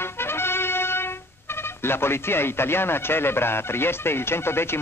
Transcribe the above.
La polizia italiana celebra a Trieste il 110°